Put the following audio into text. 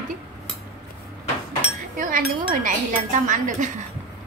Chứ. Nếu ăn giống hồi nãy thì làm sao mà ăn được.